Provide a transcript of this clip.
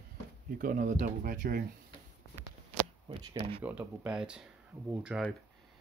You've got another double bedroom, which again, you've got a double bed, a wardrobe.